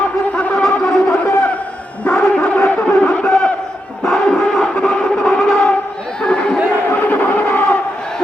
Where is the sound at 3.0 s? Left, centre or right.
Left.